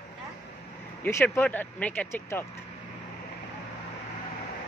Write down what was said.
You should make a TikTok.